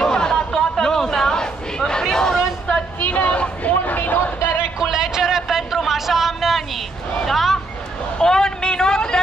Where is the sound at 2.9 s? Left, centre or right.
Left.